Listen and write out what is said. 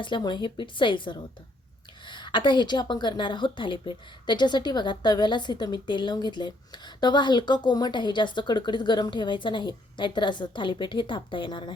असल्यामुळे हे पीठ सैलसर होतं. आता ह्याचे आपण करणार आहोत थालीपीठ. त्याच्यासाठी बघा तव्यालाच इथं मी तेल लावून घेतलं आहे. तवा हलका कोमट आहे, जास्त कडकडीत गरम ठेवायचा नाही, नाहीतर असं थालीपीठ हे थापता येणार नाही.